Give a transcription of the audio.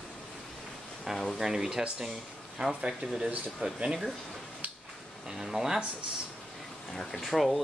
We're going to be testing how effective it is to put vinegar and molasses. And our control